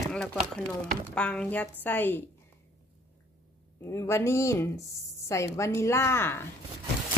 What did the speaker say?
แล้วก็ขนมปังยัดไส้ วานิลใส่วานิลา